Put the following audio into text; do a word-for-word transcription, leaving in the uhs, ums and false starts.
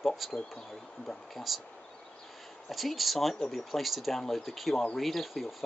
Boxgrove Priory and Bramber Castle. At each site there'll be a place to download the Q R reader for your phone.